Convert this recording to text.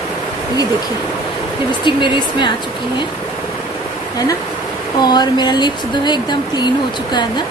ये देखिए लिपस्टिक मेरी इसमें आ चुकी है, है ना। और मेरा लिप्स जो है एकदम क्लीन हो चुका है ना।